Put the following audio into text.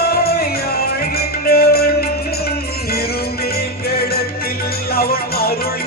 ஆழ்கின்றவன். திருவேங்கடத்தில் அவன் அருள்.